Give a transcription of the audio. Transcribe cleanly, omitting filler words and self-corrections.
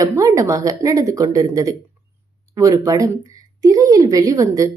பிரம்மாண்டமாக நடந்து கொண்டிருந்தது. ஒரு படம் திரையில் வெளிவந்து